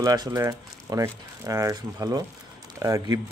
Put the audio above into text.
আসলে অনেক ভালো গ্রিপ।